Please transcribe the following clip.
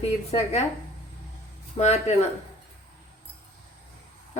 സീഡ്സൊക്കെ മാറ്റണം.